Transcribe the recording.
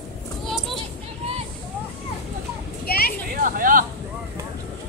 係啊，係啊。